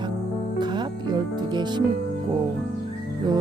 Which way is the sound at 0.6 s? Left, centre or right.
Centre.